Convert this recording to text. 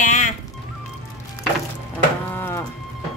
Đó.